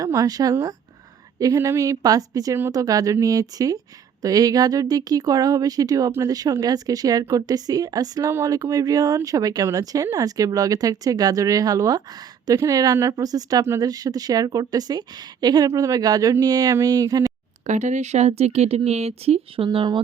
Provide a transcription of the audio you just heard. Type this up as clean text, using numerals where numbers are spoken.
মাশাআল্লাহ। এখানে আমি ৫ পিসের মতো গাজর নিয়েছি। তো এই গাজর দিয়ে কি করা হবে সেটিও আপনাদের সঙ্গে আজকে শেয়ার করতেছি। আসসালামু আলাইকুম এভরিওয়ান, সবাই কেমন আছেন? আজকে ব্লগে থাকছে গাজরের হালুয়া। তো এখানে রান্নার প্রসেসটা আপনাদের সাথে শেয়ার করতেছি। এখানে প্রথমে গাজর নিয়ে আমি এখানে কাটারের সাহায্যে কেটে নিয়েছি সুন্দর মতো।